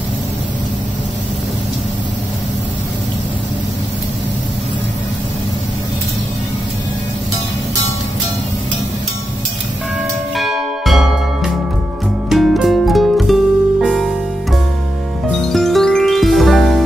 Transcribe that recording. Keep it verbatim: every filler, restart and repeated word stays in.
(no speech)